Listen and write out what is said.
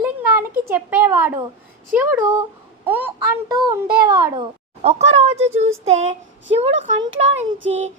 శివలింగానికి చెప్పేవాడు. శివుడు ఊ అంటూ ఉండేవాడు. ఒకరోజు చూస్తే శివుడు కంట్లో నుంచి.